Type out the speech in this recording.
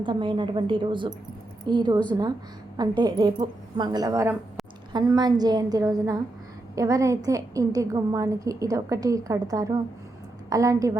రోజు. ఈ రోజున అంటే రేపు మంగళవారం హనుమాన్ జయంతి రోజున ఎవరైతే ఇంటి గుమ్మానికి ఇది ఒకటి కడతారో అలాంటి.